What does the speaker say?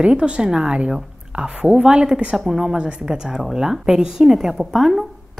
Τρίτο σενάριο, αφού βάλετε τη σαπουνόμαζα στην κατσαρόλα, περιχύνετε από πάνω.